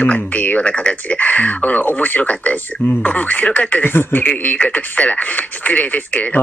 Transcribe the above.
とかっていうような形で、面白かったです。面白かったですっていう言い方したら失礼ですけれど。